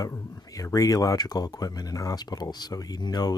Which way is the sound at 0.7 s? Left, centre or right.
Left.